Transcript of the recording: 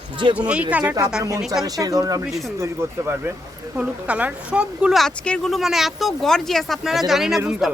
যে কোনো এই কালারটা দেখেন, যেটা আপনার মন চাবে এই কালারটা কিন্তু সেই ধরনের আপনি ডিজাইন খুবই সুন্দর। তৈরি করতে পারবেন। হলুদ কালার। সবগুলো আজকের গুলো মানে এত গর্জিয়াস, আপনারা জানি না বুঝতে।